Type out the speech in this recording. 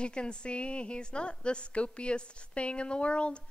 You can see, he's not the scopiest thing in the world.